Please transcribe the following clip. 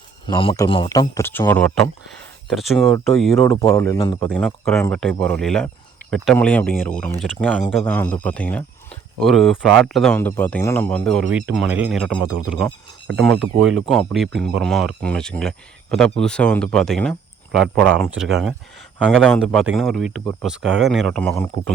நாமக்கல் மாவட்டம் திருச்செங்கோடு வட்டம், திருச்செங்கோடு டு ஈரோடு போகிற வழியில் வந்து பார்த்திங்கன்னா கொக்கராயன்பேட்டை போகிற வழியில் வெட்டமலை அப்படிங்கிற ஊர் அமைஞ்சிருக்குங்க. அங்கே தான் வந்து பார்த்திங்கன்னா ஒரு ஃப்ளாட்டில் தான் வந்து பார்த்திங்கன்னா நம்ம வந்து ஒரு வீட்டு மனையில் நீரோட்டம் பார்த்து கொடுத்துருக்கோம். வெட்டமலத்து கோயிலுக்கும் அப்படியே பின்புறமாக இருக்கும்னு வச்சுங்களேன். இப்போ தான் புதுசாக வந்து பார்த்திங்கன்னா ஃப்ளாட் போட ஆரம்பிச்சிருக்காங்க. அங்கே தான் வந்து பார்த்திங்கன்னா ஒரு வீட்டு பர்பஸ்க்காக நீரோட்டம் பார்க்கணும் கூப்பிட்டு.